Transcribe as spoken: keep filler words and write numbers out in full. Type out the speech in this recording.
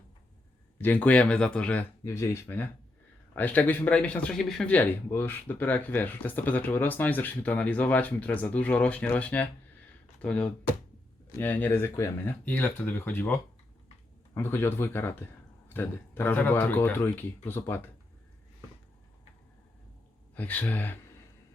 Dziękujemy za to, że nie wzięliśmy, nie? A jeszcze jakbyśmy brali miesiąc wcześniej, byśmy wzięli, bo już dopiero jak wiesz, już te stopy zaczęły rosnąć, zaczęliśmy to analizować, my trochę za dużo, rośnie, rośnie, to nie, nie, nie ryzykujemy, nie? I ile wtedy wychodziło? Nam wychodzi o dwójka raty wtedy. Teraz była około teraz trójka. trójki plus opłaty. Także.